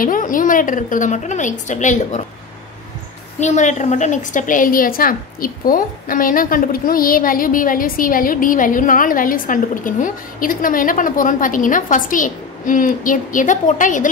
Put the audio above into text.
Numerator இருக்கிறத மட்டும் நம்ம நெக்ஸ்ட் ஸ்டெப்பில் எழுத போகிறோம். நியூமரேட்டர் மட்டும் நெக்ஸ்ட் ஸ்டெப்பில் எழுதியாச்சா? இப்போது நம்ம என்ன கண்டுபிடிக்கணும்? A value, B value, C value, D value, நாலு வேல்யூஸ் கண்டுபிடிக்கணும். இதுக்கு நம்ம என்ன பண்ண போகிறோம்னு பார்த்தீங்கன்னா, ஃபஸ்ட்டு எதை போட்டால் எதில்